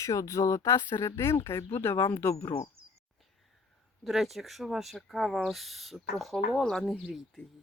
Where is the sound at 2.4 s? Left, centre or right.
Left.